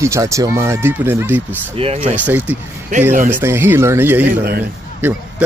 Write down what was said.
Teach, I tell mine deeper than the deepest. Yeah. Playing safety. He understand. He learning. Yeah, he learning. Here.